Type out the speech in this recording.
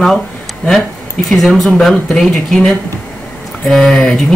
Né? E fizemos um belo trade aqui, né? De